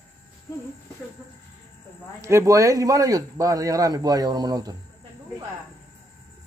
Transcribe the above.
Eh, buaya ini di mana, Yud? Yang rame buaya orang menonton. Dua.